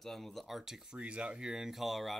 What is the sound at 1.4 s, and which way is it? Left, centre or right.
Speech, centre.